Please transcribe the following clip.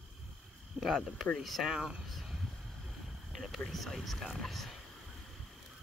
Got the pretty sounds and the pretty sights, guys.